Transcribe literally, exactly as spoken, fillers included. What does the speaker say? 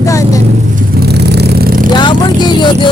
Annem. Yağmur geliyor diyor.